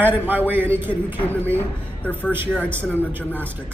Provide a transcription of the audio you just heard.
I had it my way, any kid who came to me their first year, I'd send them to gymnastics.